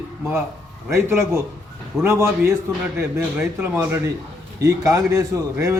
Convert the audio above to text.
మా రైతులకు రుణమాఫీ చేస్తున్నట్టే మేము రైతులం ఆల్రెడీ ఈ కాంగ్రెస్ రేవంత్.